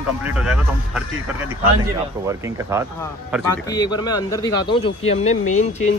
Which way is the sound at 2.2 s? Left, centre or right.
Centre.